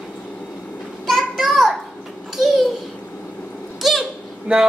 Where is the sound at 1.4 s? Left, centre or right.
Centre.